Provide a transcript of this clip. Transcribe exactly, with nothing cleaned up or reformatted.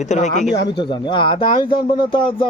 আমি ভিতরে ভাই কে গেছে? আমি তো জানি, আ, তা আমি জানবো না তা।